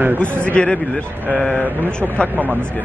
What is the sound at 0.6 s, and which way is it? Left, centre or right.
Speech, centre.